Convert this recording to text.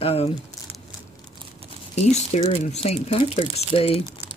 Easter and St. Patrick's Day.